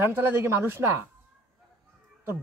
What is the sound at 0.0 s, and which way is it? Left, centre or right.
Speech, right.